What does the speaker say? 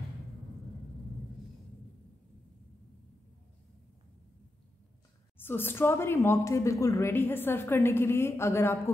सो strawberry mocktail बिल्कुल ready है सर्व करने के लिए। अगर आपको